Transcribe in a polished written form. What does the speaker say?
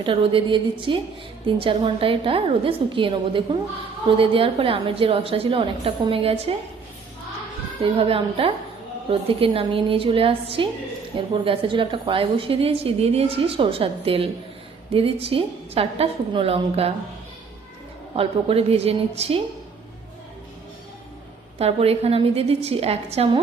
এটা রোদে দিয়ে দিচ্ছি, 3-4 ঘন্টা এটা রোদে শুকিয়ে নেবো। দেখুন রোদে দেওয়ার ফলে আমের যে রসটা ছিল অনেকটা কমে গেছে। তো এইভাবে আমটা রোদ থেকে নামিয়ে নিয়ে চলে আসছি। এরপর গ্যাসের চুলে একটা কড়াই বসিয়ে দিয়েছি, দিয়ে দিয়েছি সরষার তেল, দিয়ে দিচ্ছি 4টা শুকনো লঙ্কা, অল্প করে ভেজে নিচ্ছি। তারপর এখানে আমি দিয়ে দিচ্ছি 1 চামচ।